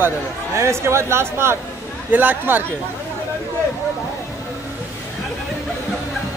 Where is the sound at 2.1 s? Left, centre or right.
Right.